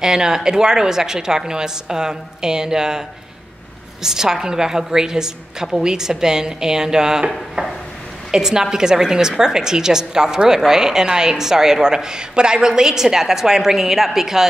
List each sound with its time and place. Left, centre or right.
0.0 s a woman's voice: centre